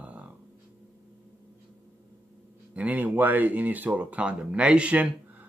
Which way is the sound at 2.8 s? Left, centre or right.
Centre.